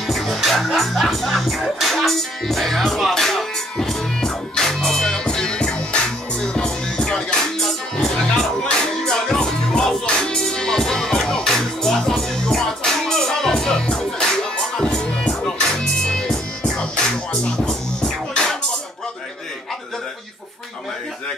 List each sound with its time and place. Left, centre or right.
0.0 s music: centre
8.6 s music: centre